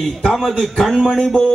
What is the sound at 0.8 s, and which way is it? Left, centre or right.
Speech, centre.